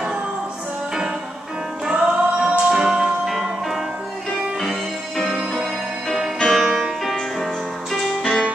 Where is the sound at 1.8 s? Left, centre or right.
Centre.